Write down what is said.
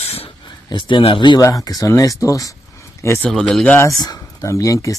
Estén arriba, que son estos. Esto es lo del gas también que